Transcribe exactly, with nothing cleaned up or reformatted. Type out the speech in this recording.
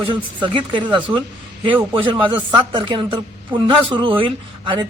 उपोषण स्थगित करीत असून हे उपोषण माझं सात तारखेनंतर पुन्हा सुरू होईल आणि.